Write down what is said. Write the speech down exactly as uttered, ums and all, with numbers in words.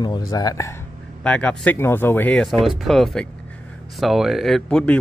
Is that backup signals over here, so it's perfect. So it, it would be.